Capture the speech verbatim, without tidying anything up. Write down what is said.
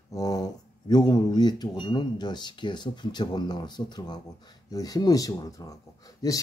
어, 묘금을 위에 쪽으로는 이제 쉽게 해서 분체 법랑으로서 들어가고, 여기 휘문식으로 들어가고.